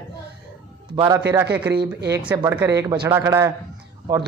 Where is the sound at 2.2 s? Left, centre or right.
Centre.